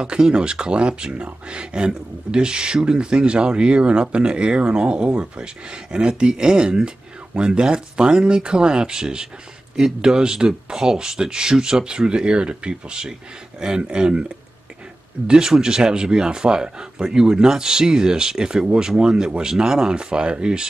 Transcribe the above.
Volcano is collapsing now, and they're shooting things out here and up in the air and all over the place. And at the end, when that finally collapses, it does the pulse that shoots up through the air that people see. And this one just happens to be on fire, but you would not see this if it was one that was not on fire. You